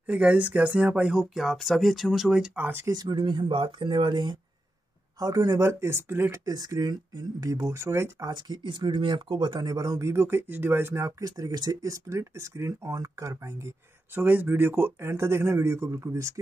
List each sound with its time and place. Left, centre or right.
0.0 s speech: centre
2.5 s speech: right
2.9 s speech: right
3.2 s speech: right
5.2 s speech: right
6.4 s speech: right
8.3 s speech: right
9.8 s speech: right